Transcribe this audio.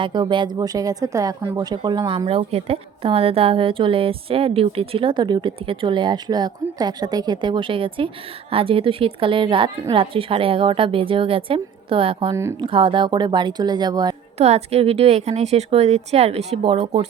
একেও ব্যাচ বসে গেছে, তো এখন বসে পড়লাম আমরাও খেতে। তো আমাদের দাদা হয়ে চলে এসছে, ডিউটি ছিল তো ডিউটির থেকে চলে আসলো এখন, তো একসাথে খেতে বসে গেছি। আর যেহেতু শীতকালের রাত, রাত্রি 11:30 বেজেও গেছে, তো এখন খাওয়া দাওয়া করে বাড়ি চলে যাবো। আর তো আজকের ভিডিও এখানেই শেষ করে দিচ্ছি, আর বেশি বড় করছি।